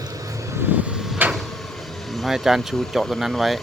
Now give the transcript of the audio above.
ให้อาจารย์ชูเจาะตัวนั้นไว้